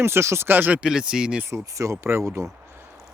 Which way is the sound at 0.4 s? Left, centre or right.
Right.